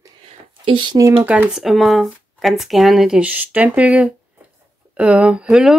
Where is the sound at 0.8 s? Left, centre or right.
Right.